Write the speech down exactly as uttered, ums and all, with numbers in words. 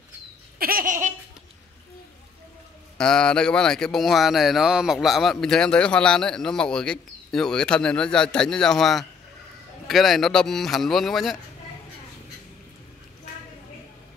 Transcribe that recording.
À đây các bác này, cái bông hoa này nó mọc lạ mà. Bình thường em thấy hoa lan đấy, nó mọc ở cái, ví dụ ở cái thân này nó ra tránh nó ra hoa. Cái này nó đâm hẳn luôn các bác nhé.